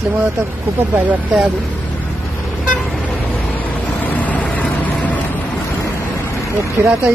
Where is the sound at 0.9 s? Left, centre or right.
Right.